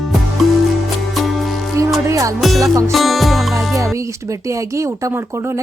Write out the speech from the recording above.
ಈಗ ನೋಡ್ರಿ, ಆಲ್ಮೋಸ್ಟ್ ಎಲ್ಲ ಫಂಕ್ಷನ್ ಮುಗಿತು. ಹಂಗಾಗಿ ಅವಿಗೆ ಇಷ್ಟು ಭೇಟಿಯಾಗಿ ಊಟ ಮಾಡ್ಕೊಂಡು.